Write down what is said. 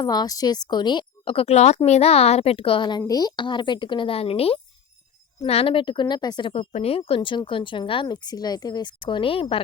Wash చేసుకొని ఒక cloth మీద ఆరపెట్టుకోవాలండి. ఆరపెట్టుకున్న దానిని నానబెట్టుకున్న పెసరపప్పుని కొంచెం కొంచెంగా మిక్సీలో అయితే వేసుకొని.